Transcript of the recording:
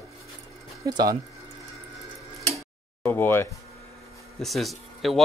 It's on. Oh boy. It